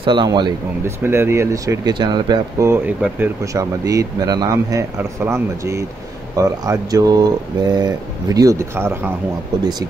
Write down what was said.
अस्सलाम वालेकुम, बिस्मिल्लाह real estate के चैनल पे आपको एक बार फिर खुश आमदीद। मेरा नाम है अरसलान मजीद और आज जो मैं वीडियो दिखा रहा हूँ आपको बेसिकली।